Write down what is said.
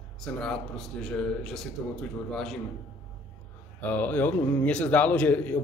Jsem rád prostě, že si to odsud odvážíme. Jo, mně se zdálo, že